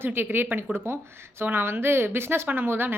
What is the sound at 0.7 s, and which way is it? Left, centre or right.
Speech, right.